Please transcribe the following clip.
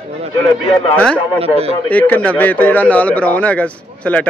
جلیبیاں نال، ہیں؟ 1.90۔ تے جیہڑا نال براؤن ہیگا سلیٹا۔